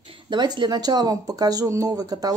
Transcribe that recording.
Давайте для начала вам покажу новый каталог.